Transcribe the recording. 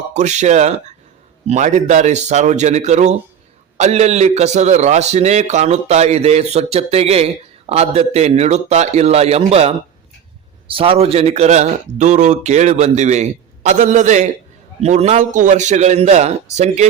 ಆಕ್ರೋಶ ಮಾಡಿದ್ದಾರೆ ಸಾರ್ವಜನಿಕರು. ಅಲ್ಲಲ್ಲಿ ಕಸದ ರಾಶಿನೇ ಕಾಣುತ್ತಾ ಇದೆ, ಸ್ವಚ್ಛತೆಗೆ ಆದ್ಯತೆ ನೀಡುತ್ತಾ ಇಲ್ಲ ಎಂಬ ಸಾರ್ವಜನಿಕರ ದೂರು ಕೇಳಿಬಂದಿವೆ. ಅದಲ್ಲದೆ 3-4 ವರ್ಷಗಳಿಂದ ಸಂಕೇಶ್ವರ.